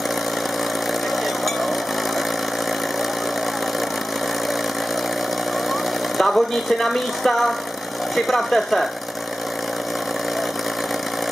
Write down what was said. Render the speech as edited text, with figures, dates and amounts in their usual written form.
Závodníci na místa, připravte se.